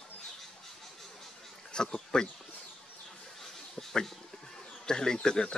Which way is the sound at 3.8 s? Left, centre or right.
Centre.